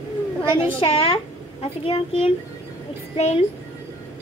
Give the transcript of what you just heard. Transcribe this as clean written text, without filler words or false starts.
Ano siya? Ah, sige, Angkin. Explain.